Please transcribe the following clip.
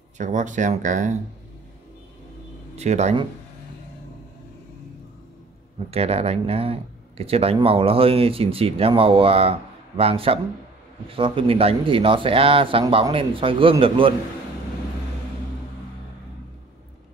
Cho các bác xem cái chưa đánh, cái đã đánh đấy. Cái chưa đánh màu nó hơi xỉn xỉn ra màu vàng sẫm. Sau khi mình đánh thì nó sẽ sáng bóng lên, soi gương được luôn.